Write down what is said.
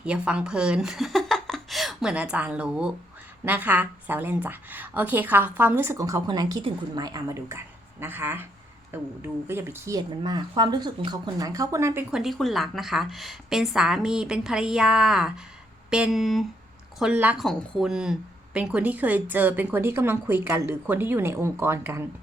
อย่าฟังเพลิน เหมือนอาจารย์รู้นะคะแซวเล่นจ้ะ โอเคค่ะ ความรู้สึกของเขาคนนั้นคิดถึงคุณไหมอ่ะมาดูกันนะคะดูก็อย่าไปเครียดมันมาก ความรู้สึกของเขาคนนั้น เขาคนนั้นเป็นคนที่คุณรักนะคะ เป็นสามี เป็นภรรยา เป็นคนรักของคุณ เป็นคนที่เคยเจอ เป็นคนที่กำลังคุยกัน หรือคนที่อยู่ในองค์กรกัน